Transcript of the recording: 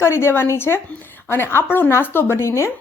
કરી દેવાની છે અને આપણો નાસ્તો બનીને.